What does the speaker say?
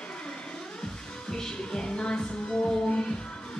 You should be getting nice and warm.